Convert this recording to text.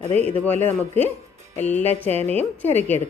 അത് ഇതുപോലെ നമുക്ക് എല്ലാ ചേനയും ചിരകിയെടുക്കാം.